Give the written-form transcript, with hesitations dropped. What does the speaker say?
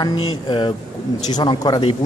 Anni, ci sono ancora dei punti.